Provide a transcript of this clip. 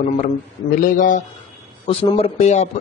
Number मिलेगा, उस number पे आप।